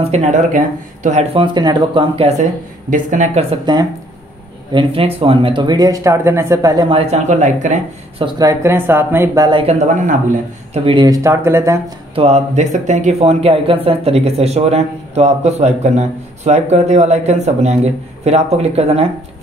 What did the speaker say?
के नेटवर्क हैं, तो हेडफोन्स के नेटवर्क को हम कैसे डिस्कनेक्ट कर सकते हैं इन्फिनिक्स फ़ोन में। तो वीडियो स्टार्ट करने से पहले हमारे चैनल को लाइक करें, सब्सक्राइब करें, साथ में ही बेल आइकन दबाना ना भूलें। तो वीडियो स्टार्ट कर लेते हैं। तो आप देख सकते हैं कि फ़ोन के आइकन इस तरीके से शो हो रहे हैं, तो आपको स्वाइप करना है। स्वाइप करते वाला आइकन सब आएंगे, फिर आपको क्लिक कर देना है।